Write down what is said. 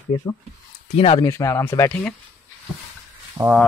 Space हो, 3 आदमी इसमें आराम से बैठेंगे। और।